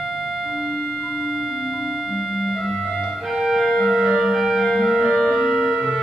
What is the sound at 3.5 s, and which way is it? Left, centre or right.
Music, centre.